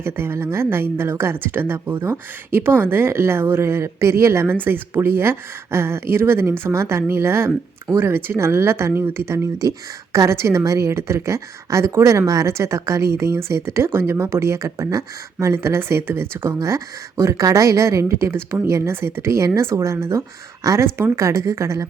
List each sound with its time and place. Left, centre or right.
0.0 s speech: right